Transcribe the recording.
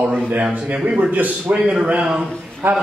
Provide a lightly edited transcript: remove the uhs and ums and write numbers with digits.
Ballroom dancing, and we were just swinging around, having